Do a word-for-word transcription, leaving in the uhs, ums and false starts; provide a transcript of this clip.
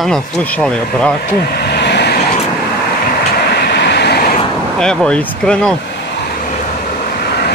Danas slušali o braku. Evo iskreno.